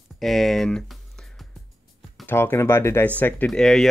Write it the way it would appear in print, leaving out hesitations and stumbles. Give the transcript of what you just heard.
And talking about the dissected area,